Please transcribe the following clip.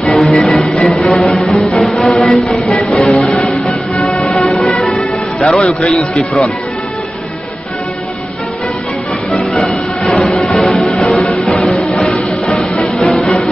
Второй Украинский фронт.